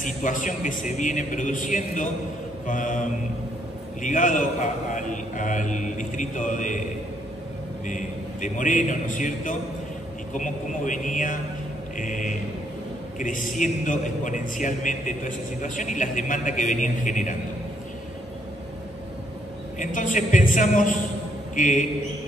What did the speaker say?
Situación que se viene produciendo ligado al distrito de Moreno, ¿no es cierto? Y cómo venía creciendo exponencialmente toda esa situación y las demandas que venían generando. Entonces pensamos que